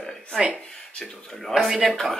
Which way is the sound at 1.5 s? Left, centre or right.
Centre.